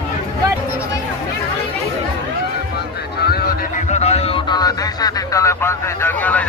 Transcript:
500, 4 तिनटालाई 500, जाङ्गियालाई।